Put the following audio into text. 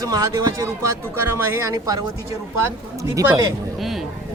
महादेवाच्या रूपात तुकाराम आहे आणि पार्वतीच्या रूपात दीपाली आहे.